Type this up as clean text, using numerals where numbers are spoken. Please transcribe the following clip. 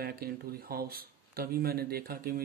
Back into the house. तभी मैंने देखा कि।